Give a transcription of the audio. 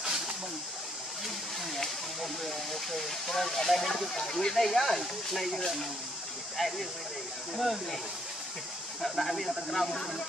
មួយដេកហើយភ្នែកវាឆ្អែតវាមួយដេកដាក់វាទៅក្រោម។